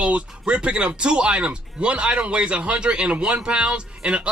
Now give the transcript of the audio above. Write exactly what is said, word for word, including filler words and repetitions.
We're picking up two items. One item weighs a hundred and one pounds and the